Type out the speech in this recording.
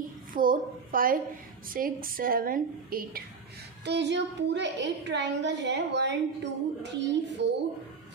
4 5 6 7 8। तो ये जो पूरे 8 ट्रायंगल है, 1 2 3 4।